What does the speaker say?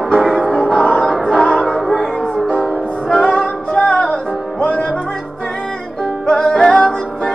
People want diamond rings, some just want everything, but everything.